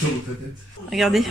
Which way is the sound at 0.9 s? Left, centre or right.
Centre.